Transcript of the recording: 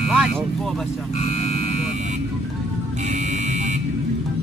Бачить Бобася.